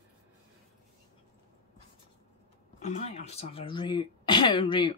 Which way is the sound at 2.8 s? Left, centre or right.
Left.